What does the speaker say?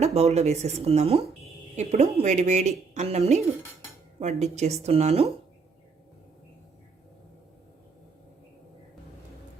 బౌల్లో వేసేసుకుందాము. ఇప్పుడు వేడి వేడి అన్నంని వడ్డిచ్చేస్తున్నాను.